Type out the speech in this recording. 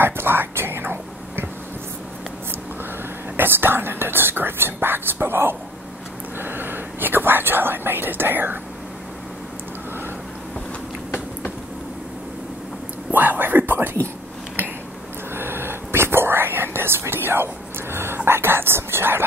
Vlog channel. It's down in the description box below. You can watch how I made it there. Well, everybody, before I end this video, I got some shout.